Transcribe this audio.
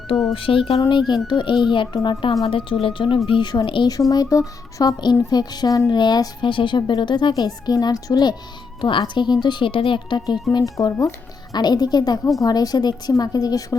তো সেই কারণেই কিন্তু এই হেয়ার টোনারটা আমাদের চুলের জন্য ভীষণ, এই সময় তো সব ইনফেকশান, র্যাশ ফ্যাশ এসব বেরোতে থাকে স্কিন আর চুলে। তো আজকে কিন্তু সেটারই একটা ট্রিটমেন্ট করব। আর এদিকে দেখো ঘরে এসে দেখছি মাকে জিজ্ঞেস করলাম।